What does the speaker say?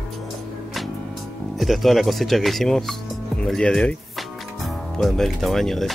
Esta es toda la cosecha que hicimos en el día de hoy. Pueden ver el tamaño de